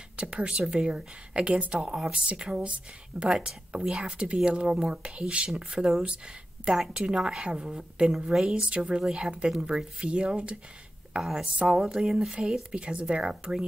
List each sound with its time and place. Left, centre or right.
0.2 s a woman's voice: right
5.8 s speech: centre
6.0 s speech: centre
8.3 s speech: centre
8.5 s a woman's voice: right
11.1 s speech: centre